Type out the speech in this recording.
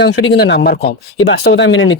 অংশটি কিন্তু নাম্বার কম। এই বাস্তবতা মেনে নিতে।